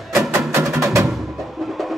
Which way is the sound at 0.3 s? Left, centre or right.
Right.